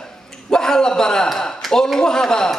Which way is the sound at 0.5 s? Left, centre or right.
Centre.